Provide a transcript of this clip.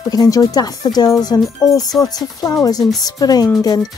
We can enjoy daffodils and all sorts of flowers in spring and